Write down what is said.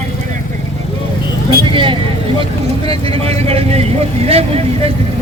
ಜೊತೆಗೆ ಇವತ್ತು ಮುಂದಿನ ದಿನಮಾನಗಳಲ್ಲಿ ಇವತ್ತು ಇದೇ ಮುಂದೆ ಇದೇ.